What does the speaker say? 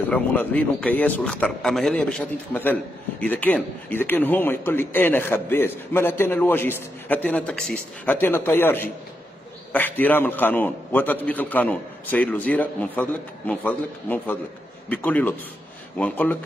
راهم مناضلين وكياس والخطر. اما هذا باش عطيتك مثل، إذا كان هما يقول لي أنا خباز، ما لا أنا louagiste، هات أنا taxiste، هات أنا طيارجي. احترام القانون وتطبيق القانون. سيد الوزيرة، من فضلك من فضلك من فضلك، بكل لطف ونقول لك.